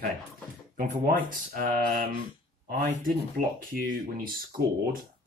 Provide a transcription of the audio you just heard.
Okay, gone for white. I didn't block you when you scored.